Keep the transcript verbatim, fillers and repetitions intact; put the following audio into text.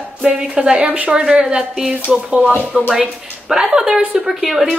Maybe because I am shorter that these will pull off the length. But I thought they were super cute, and even